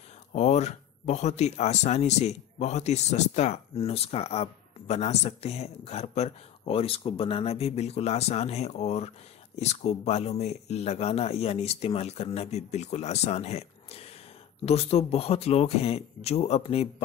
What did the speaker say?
और बहुत ही आसानी से बहुत ही सस्ता नुस्खा आप बना सकते हैं घर पर, और इसको बनाना भी बिल्कुल आसान है और इसको बालों में लगाना यानी इस्तेमाल करना भी बिल्कुल आसान है। दोस्तों, बहुत लोग हैं जो अपने